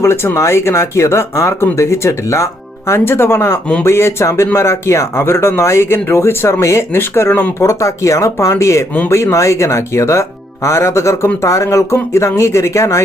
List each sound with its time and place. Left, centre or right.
0.0 s speech: left
7.6 s speech: left